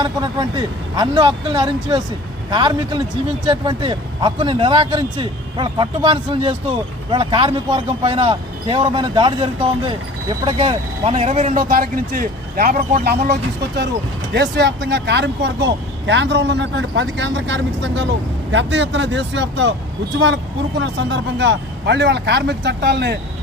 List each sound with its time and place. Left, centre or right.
0.0 s speech: centre; by 23.1 s right